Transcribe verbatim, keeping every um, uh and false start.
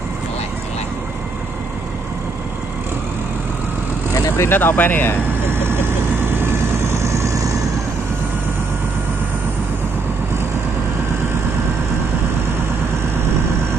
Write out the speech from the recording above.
Celeh, celeh. Ini printer apa ini ya?